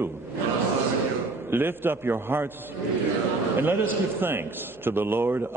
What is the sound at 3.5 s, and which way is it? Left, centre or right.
A man's voice, right.